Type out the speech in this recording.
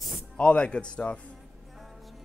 All that good stuff.